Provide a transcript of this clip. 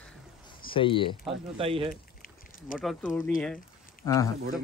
सही है। हल जुताई है, मटर तोड़नी है। हाँ।